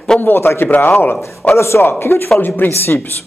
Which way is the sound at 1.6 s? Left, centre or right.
Left.